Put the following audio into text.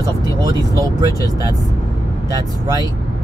Of all these low bridges that's right.